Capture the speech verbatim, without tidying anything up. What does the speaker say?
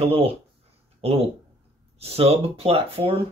A little, a little sub platform.